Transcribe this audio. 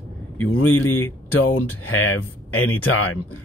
You really don't have any time.